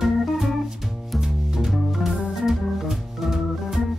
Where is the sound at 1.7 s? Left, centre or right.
Centre.